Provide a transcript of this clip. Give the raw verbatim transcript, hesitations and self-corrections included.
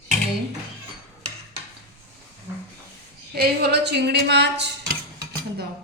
এই এই হলো চিংড়ি মাছ। দাও।